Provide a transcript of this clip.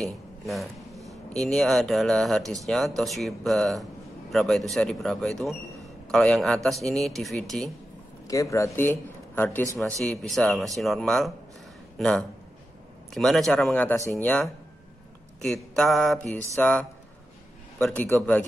Nah, ini adalah harddisknya Toshiba berapa itu, seri berapa itu. Kalau yang atas ini DVD. Oke, berarti harddisk masih bisa, masih normal. Nah, gimana cara mengatasinya? Kita bisa pergi ke bagian